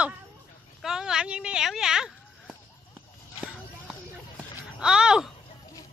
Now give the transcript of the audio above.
Con làm gì đi ẹo vậy? Ô.